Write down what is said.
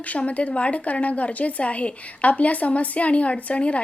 क्षमतेत वाढ करणं गरजेचं आहे. आपल्या समस्या आणि अडचणी.